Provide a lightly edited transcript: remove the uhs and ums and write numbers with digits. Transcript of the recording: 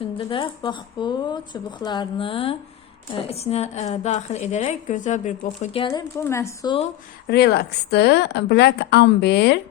Üstündə də bax bu çubuqlarını içinə daxil edərək gözəl bir qoxu gəlir. Bu məhsul Relaxdır. Black Amber.